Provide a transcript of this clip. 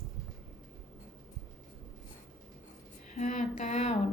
59